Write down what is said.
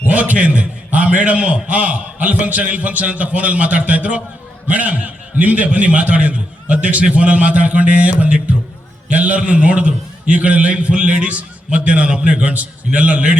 Okay ಅಂದೆ. ಆ madam ಅಲ್ಲಿ ಫಂಕ್ಷನ್ ಇಲ್ಲಿ ಫಂಕ್ಷನ್ ಅಂತ ಫೋನಲ್ಲಿ ಮಾತಾಡ್ತಾ ಇದ್ರು. ಮೇಡಮ್ ನಿಮ್ದೇ ಬನ್ನಿ ಮಾತಾಡಿ ಅಂದ್ರು. ಅಧ್ಯಕ್ಷರೇ ಫೋನಲ್ಲಿ ಮಾತಾಡ್ಕೊಂಡೇ ಬಂದಿಟ್ರು. ಎಲ್ಲರನ್ನು ನೋಡಿದ್ರು. ಈ ಕಡೆ line full ladies, ಮಧ್ಯೆ ನಾನು ಒಬ್ಬನೇ ಗಂಡ್ಸ್, ಇನ್ನೆಲ್ಲ ಲೇಡೀಸ್.